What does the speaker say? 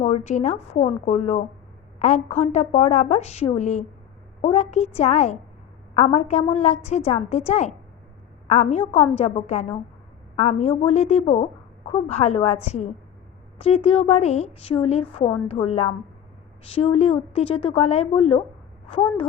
Marjina phone করলো। 1 ঘন্টা পর আবার শিউলি। ওরা কি চায়? আমার কেমন লাগছে জানতে চায়? আমিও কম যাব কেন? আমিও বলে দেব খুব ভালো আছি। তৃতীয়বারে শিউলির ফোন ধরলাম। শিউলি উত্তেজিত গলায় বলল, ফোন।